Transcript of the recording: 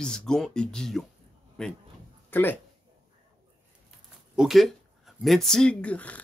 Fisgon et Guillon. Men, klè. Ok? Men tig.